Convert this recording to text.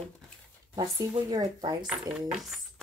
Let's see what your advice is.